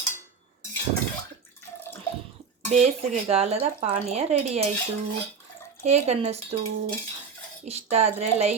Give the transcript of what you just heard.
ಬೇಸಿಗೆಗಾಲದ ಪಾನೀಯ ರೆಡಿಯಾಯಿತು. ಹೇಗನ್ನಿಸ್ತು? ಇಷ್ಟ ಆದರೆ ಲೈಕ್.